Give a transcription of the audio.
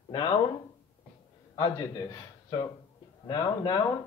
Noun, adjective. So noun, noun.